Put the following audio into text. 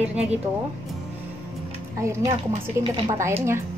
Airnya gitu. Airnya aku masukin ke tempat airnya.